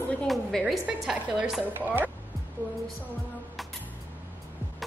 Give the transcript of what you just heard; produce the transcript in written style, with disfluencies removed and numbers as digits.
Looking very spectacular so far. Blend this all out.